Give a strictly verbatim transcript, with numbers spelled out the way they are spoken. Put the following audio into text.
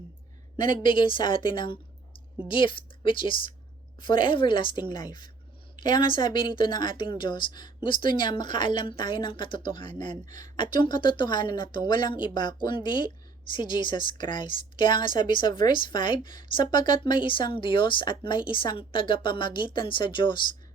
Na nagbigay sa atin ng gift, which is for everlasting life. Kaya nga sabi rito ng ating Diyos, gusto niya makaalam tayo ng katotohanan. At yung katotohanan na to, walang iba kundi si Jesus Christ. Kaya nga sabi sa verse five, sapagkat may isang Diyos at may isang tagapamagitan sa Diyos.